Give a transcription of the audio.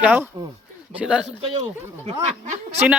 Ikaw? Sina Kayo. Sina.